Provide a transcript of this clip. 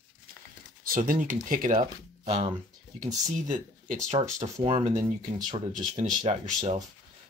So then you can pick it up. You can see that it starts to form, and then you can sort of just finish it out yourself.